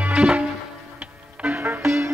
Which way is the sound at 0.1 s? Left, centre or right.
Centre.